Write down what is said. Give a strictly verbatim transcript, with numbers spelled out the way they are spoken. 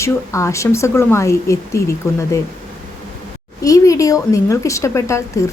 വിഷു ആശംസകളുമായി എത്തിയിരിക്കുന്നത്. ഈ വീഡിയോ നിങ്ങൾക്കിഷ്ടപ്പെട്ടാൽ തീർച്ചയായും.